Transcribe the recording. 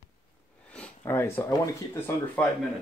All right, so I want to keep this under 5 minutes.